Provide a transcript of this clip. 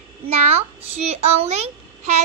Now she only has.